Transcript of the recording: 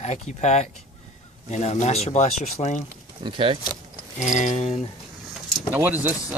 AccuPack and a Master Blaster sling. Okay. And now what is this?